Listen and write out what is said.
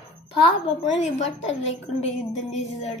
పాపం అది బట్టలు లేకుండా యుద్ధం చేసేదాడు.